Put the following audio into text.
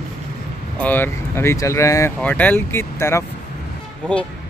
और अभी चल रहे हैं होटल की तरफ। वो।